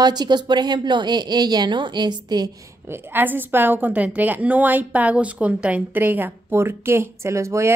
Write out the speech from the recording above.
Chicos, por ejemplo, ella, ¿no? Haces pago contra entrega. No hay pagos contra entrega. ¿Por qué? Se los voy a